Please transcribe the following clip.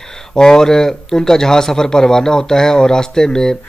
और उनका जहाज़ सफ़र पर रवाना होता है और रास्ते में।